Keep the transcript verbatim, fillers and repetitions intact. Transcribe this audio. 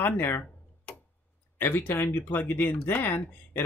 On there, every time you plug it in, then it